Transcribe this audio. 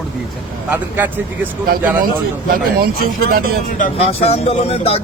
দিয়েছেন, তাদের কাছে জিজ্ঞেস করুন যারা কালকে মঞ্চে উঠে দাঁড়িয়ে আছে। ভাষা আন্দোলনের ডাক।